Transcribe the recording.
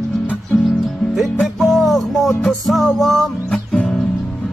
Tepe bog' moto savam.